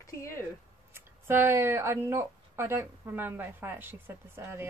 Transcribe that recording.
To you. So I don't remember if I actually said this earlier.